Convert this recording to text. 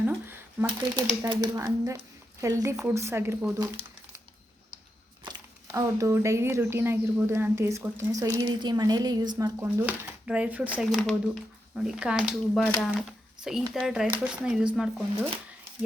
ನಾನು ಮಕ್ಕಳಿಗೆ ಬೇಕಾಗಿರುವ, ಅಂದರೆ ಹೆಲ್ದಿ ಫುಡ್ಸ್ ಆಗಿರ್ಬೋದು, ಅವ್ರದ್ದು ಡೈಲಿ ರುಟೀನ್ ಆಗಿರ್ಬೋದು, ನಾನು ತಿಳಿಸ್ಕೊಡ್ತೀನಿ. ಸೊ ಈ ರೀತಿ ಮನೆಯಲ್ಲೇ ಯೂಸ್ ಮಾಡಿಕೊಂಡು ಡ್ರೈ ಫ್ರೂಟ್ಸ್ ಆಗಿರ್ಬೋದು, ನೋಡಿ, ಕಾಜು, ಬಾದಾಮ್, ಸೊ ಈ ಥರ ಡ್ರೈ ಫ್ರೂಟ್ಸ್ನ ಯೂಸ್ ಮಾಡಿಕೊಂಡು.